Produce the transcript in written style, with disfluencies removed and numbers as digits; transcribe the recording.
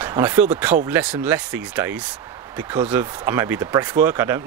And I feel the cold less and less these days because of maybe the breath work, I don't